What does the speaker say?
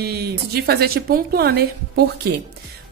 Decidi fazer tipo um planner. Por quê?